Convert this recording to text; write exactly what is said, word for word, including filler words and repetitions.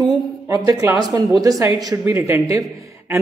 Two of the clasp on both the sides should be retentive. And